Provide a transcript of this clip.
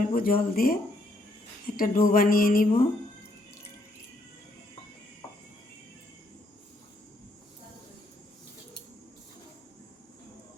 অল্প জল দিয়ে একটা ডো বানিয়ে নিব।